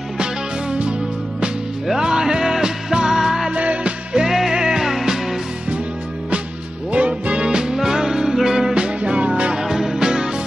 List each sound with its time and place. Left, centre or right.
2.0 s music: centre
3.5 s music: right
4.5 s music: centre
6.9 s music: right; by 8.7 s centre
8.7 s music: right
9.6 s music: centre